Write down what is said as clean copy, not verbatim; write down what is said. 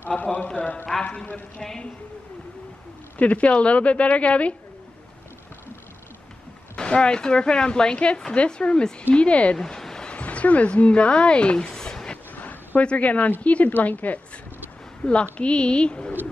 Opposed to asking for the change? Did it feel a little bit better, Gabby? All right, so we're putting on blankets. This room is heated. This room is nice. Boys are getting on heated blankets. Lucky.